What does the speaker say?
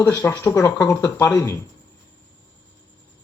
বাংলাদেশ রাষ্ট্রকে রক্ষা করতে পারেনি।